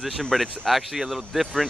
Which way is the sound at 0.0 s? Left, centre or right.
Centre.